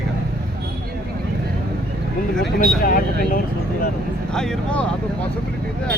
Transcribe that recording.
ಮುಂದೆ ಮುಖ್ಯಮಂತ್ರಿ ಆಗ್ಬೇಕನ್ನೋರು ಸೋತಿದ್ದಾರೆ. ಇರ್ಬೋದು, ಅದು ಪಾಸಿಬಿಲಿಟಿ ಇದೆ.